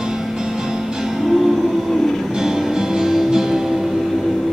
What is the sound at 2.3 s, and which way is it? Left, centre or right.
Music, centre.